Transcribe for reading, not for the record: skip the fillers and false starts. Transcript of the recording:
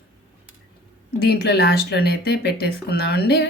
దీంట్లో లాస్ట్లోనైతే పెట్టేసుకుందామండి.